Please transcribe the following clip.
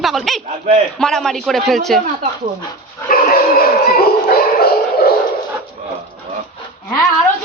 পাগল, এই মারামারি করে ফেলছে। না তখন। হ্যাঁ, আরো।